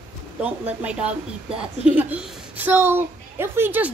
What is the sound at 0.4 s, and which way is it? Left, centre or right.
A woman's voice, centre.